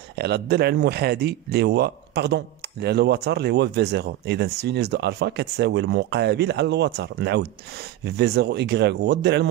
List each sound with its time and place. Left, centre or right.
0.1 s speech: right